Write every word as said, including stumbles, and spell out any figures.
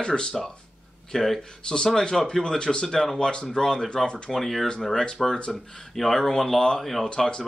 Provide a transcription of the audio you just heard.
Stuff. Okay, so sometimes you'll have people that you'll sit down and watch them draw, and they've drawn for twenty years and they're experts, and you know everyone law you know talks about.